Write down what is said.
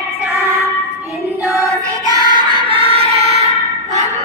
Hindu.